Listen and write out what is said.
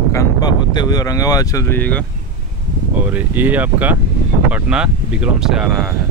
कनपा होते हुए औरंगाबाद चल जाइएगा और ये आपका पटना विक्रम से आ रहा है।